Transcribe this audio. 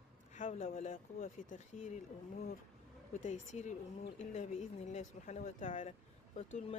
حول ولا قوة في تخيير الأمور وتيسير الأمور إلا بإذن الله سبحانه وتعالى. وطول ما